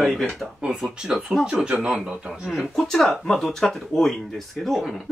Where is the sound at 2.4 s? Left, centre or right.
Centre.